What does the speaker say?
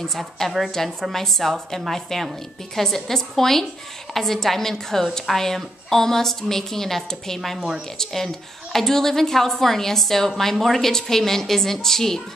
I've ever done for myself and my family, because at this point, as a diamond coach, I am almost making enough to pay my mortgage. And I do live in California, so my mortgage payment isn't cheap.